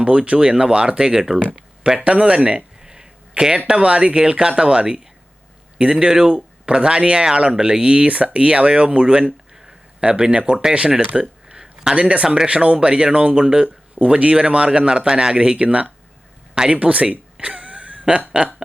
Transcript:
സംഭവിച്ചു എന്ന വാർത്തയെ കേട്ടുള്ളൂ. പെട്ടെന്ന് തന്നെ കേട്ട വാതി കേൾക്കാത്ത വാതി, ഇതിന്റെ ഒരു പ്രധാനിയായ ആളുണ്ടല്ലോ, ഈ അവയവം മുഴുവൻ പിന്നെ കൊട്ടേഷൻ എടുത്ത് അതിന്റെ സംരക്ഷണവും പരിചരണവും കൊണ്ട് ഉപജീവനമാർഗം നടത്താൻ ആഗ്രഹിക്കുന്ന അരിഫ് ഹുസൈൻ.